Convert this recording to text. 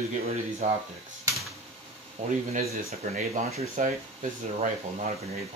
Is get rid of these optics. What even is this, a grenade launcher sight? This is a rifle, not a grenade.